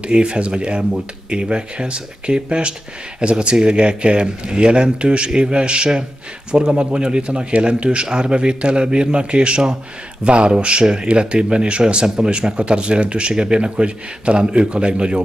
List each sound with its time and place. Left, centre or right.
0.0 s speech: right